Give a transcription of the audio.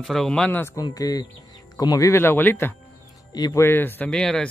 Infrahumanas con que como vive la abuelita. Y pues también agradecer.